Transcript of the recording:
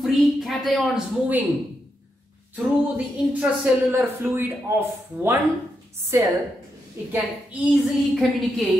Free cations moving through the intracellular fluid of one cell, it can easily communicate.